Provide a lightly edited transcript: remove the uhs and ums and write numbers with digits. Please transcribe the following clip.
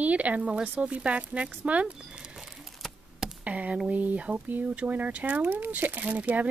And Melissa will be back next month. And we hope you join our challenge. And if you have any